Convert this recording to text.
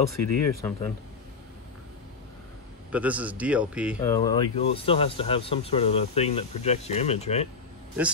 LCD or something. But this is DLP. Like, well, it still has to have some sort of a thing that projects your image, right? This